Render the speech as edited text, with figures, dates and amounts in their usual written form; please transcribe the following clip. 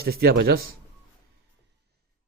Testi yapacağız.